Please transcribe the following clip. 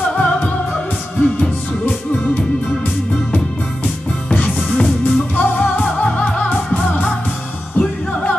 아버지 손 가슴 아파.